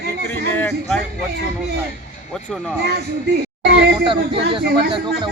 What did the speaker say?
દીકરીને કાંઈ ઓછું ન થાય, ઓછું ન આવે. ખોટા રૂપિયા જે સમાજના છોકરા.